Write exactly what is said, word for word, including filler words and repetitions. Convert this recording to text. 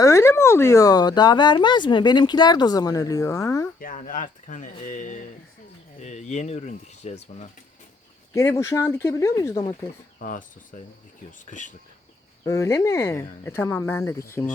Öyle mi oluyor? Daha vermez mi? Benimkiler de o zaman ölüyor ha? Yani artık hani e, e, yeni ürün dikeceğiz buna. Gene bu şu an dikebiliyor muyuz domates? Ağustos ayında dikiyoruz kışlık. Öyle mi? E tamam, ben de dikeyim.